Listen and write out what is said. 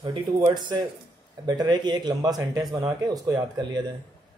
32 words से better है कि एक लंबा सेंटेंस बना के उसको याद कर लिया जाए।